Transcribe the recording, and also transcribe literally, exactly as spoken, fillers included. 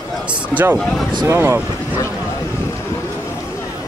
Njoo, simama hapo.